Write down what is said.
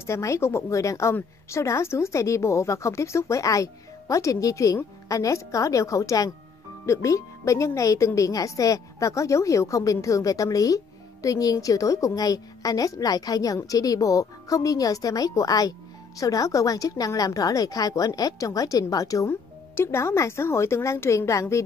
Xe máy của một người đàn ông, sau đó xuống xe đi bộ và không tiếp xúc với ai. Quá trình di chuyển, anh S có đeo khẩu trang. Được biết, bệnh nhân này từng bị ngã xe và có dấu hiệu không bình thường về tâm lý. Tuy nhiên, chiều tối cùng ngày, anh S lại khai nhận chỉ đi bộ, không đi nhờ xe máy của ai. Sau đó, cơ quan chức năng làm rõ lời khai của anh S trong quá trình bỏ trốn. Trước đó, mạng xã hội từng lan truyền đoạn video.